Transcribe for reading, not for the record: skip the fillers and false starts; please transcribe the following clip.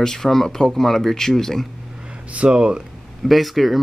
From a Pokemon of your choosing. So basically it